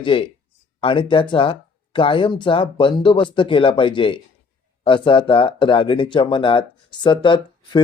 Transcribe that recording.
आणि त्याचा कायमचा बंदोबस्त केला पाहिजे, असं आता रागिणीच्या मनात सतत.